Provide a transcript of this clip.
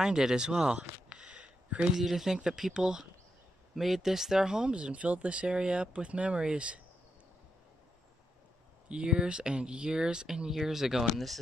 It as well. Crazy to think that people made this their homes and filled this area up with memories years and years and years ago, and this